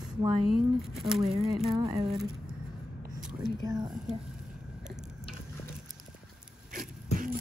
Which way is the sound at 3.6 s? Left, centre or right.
Centre.